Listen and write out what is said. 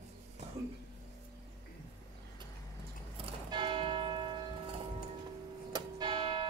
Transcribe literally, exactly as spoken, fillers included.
(no speech)